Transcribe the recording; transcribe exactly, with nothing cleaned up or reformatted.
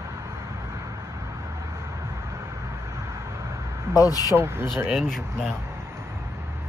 Both shoulders are injured now.